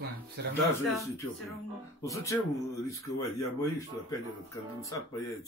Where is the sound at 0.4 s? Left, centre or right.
Right.